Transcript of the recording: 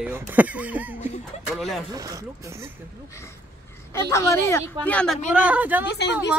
Solo le das Lucas, Lucas, Lucas, Lucas. Esta María, sí anda curada, ya no toma.